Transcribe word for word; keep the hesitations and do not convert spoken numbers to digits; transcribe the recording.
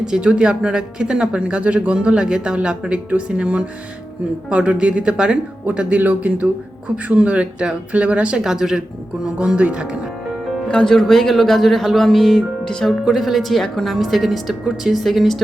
যে যদি আপনারা খেতে না পারেন, গাজরের গন্ধ লাগে, তাহলে আপনারা একটু সিনামন পাউডার দিয়ে দিতে পারেন। ওটা দিলেও কিন্তু খুব সুন্দর একটা ফ্লেভার আসে, গাজরের কোনো গন্ধই থাকে না। গাজর হয়ে গেল, গাজরের হালুয়া আমি ডিশ আউট করে ফেলেছি। এখন আমি সেকেন্ড স্টেপ করছি। Second step.